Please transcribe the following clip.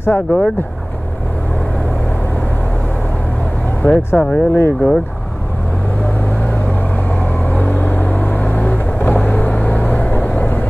Are good. Brakes are really good.